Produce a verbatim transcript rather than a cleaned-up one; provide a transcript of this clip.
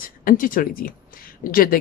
أنت تريديه. الجدة.